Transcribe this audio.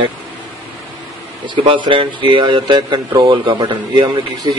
इसके बाद फ्रेंड्स ये आ जाता है कंट्रोल का बटन। ये हमने किसी